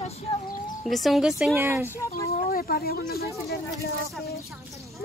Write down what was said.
Gustong gusto niya. Oo, eh, pareho naman sila lalaki.